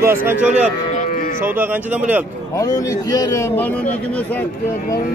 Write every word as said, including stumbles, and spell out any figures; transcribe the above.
Savdosi qancha bo'lyapti? Savdo qanchadan bo'lyapti? Malon ikki yarim, malon yigirma sakkiz, malon.